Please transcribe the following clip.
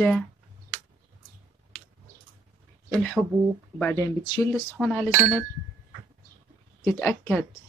الحبوب، وبعدين بتشيل الصحون على جنب، تتأكد.